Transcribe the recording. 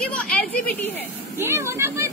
वो LGBT है। ये होना कोई।